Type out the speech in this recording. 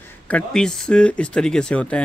Cut piece इस तरीके से होते हैं।